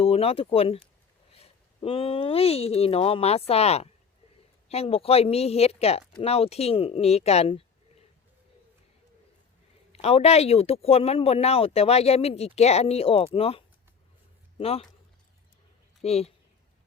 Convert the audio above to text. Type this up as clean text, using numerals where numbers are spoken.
ดูเนาะทุกคน เอ้ยอีหนอมาซ่า แห้งบ่ค่อยมีเฮ็ดกะเน่าทิ้งหนีกัน เอาได้อยู่ทุกคนมันบ่เน่า แต่ว่ายายมิ้นกี่แกะอันนี้ออกเนาะ เนาะ นี่